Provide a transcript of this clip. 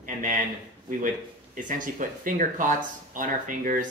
And then we would essentially put finger cots on our fingers.